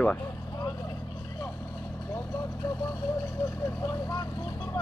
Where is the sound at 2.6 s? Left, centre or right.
Centre.